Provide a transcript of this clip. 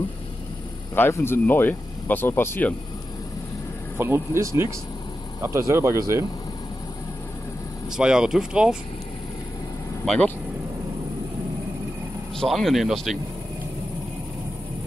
Reifen sind neu. Was soll passieren? Von unten ist nichts. Habt ihr selber gesehen. 2 Jahre TÜV drauf. Mein Gott. Ist doch angenehm, das Ding.